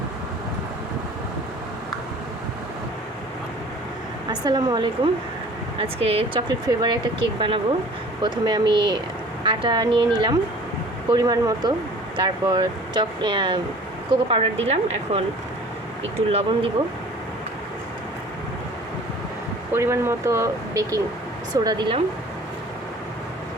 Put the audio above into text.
আসসালামু আলাইকুম। আজকে চকলেট ফ্লেভারে একটা কেক বানাবো। প্রথমে আমি আটা নিয়ে নিলাম পরিমাণ মতো, তারপর কোকো পাউডার দিলাম, এখন একটু লবণ দিব, পরিমাণ মতো বেকিং সোডা দিলাম।